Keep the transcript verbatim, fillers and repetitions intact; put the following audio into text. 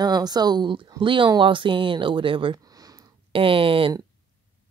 Um, so Leon walks in or whatever, and